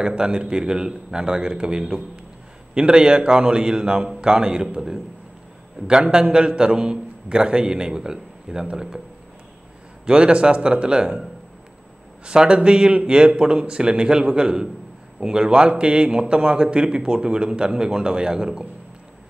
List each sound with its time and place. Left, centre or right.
0.2 s a man's voice: right
10.0 s a man's voice: right
12.3 s a man's voice: right